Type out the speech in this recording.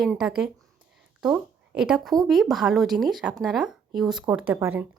স্কিনটাকে। তো এটা খুবই ভালো জিনিস, আপনারা ইউজ করতে পারেন।